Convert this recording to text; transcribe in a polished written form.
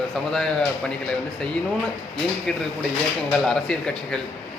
சமுதாய பணிகளை வந்து செய்யணும்னு இயங்கிக்கிட்டு இருக்கக்கூடிய இயக்கங்கள், அரசியல் கட்சிகள்.